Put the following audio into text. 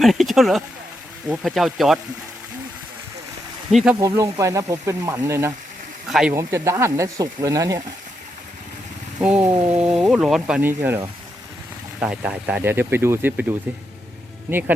นี่เจ้าเหรอ โอ้พระเจ้าจอร์จ นี่ถ้าผมลงไปนะ ผมเป็นหมันเลยนะ ไข่ผมจะด้านและสุกเลยนะเนี่ย โอ้ร้อนป่านนี้เชียวเหรอ ตายตายตายเดี๋ยวไปดูซิไปดูซิ นี่ข